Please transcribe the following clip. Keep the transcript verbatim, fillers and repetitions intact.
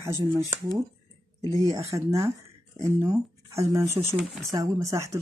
حجم المنشور اللي هي أخذناه إنه حجم المنشور شو بيساوي؟ مساحة.